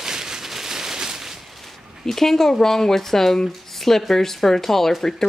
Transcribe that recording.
You can't go wrong with some slippers for a toddler for